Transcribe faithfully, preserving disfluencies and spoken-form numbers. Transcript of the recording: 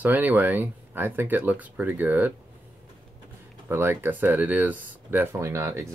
So anyway, I think it looks pretty good. But like I said, it is definitely not exactly.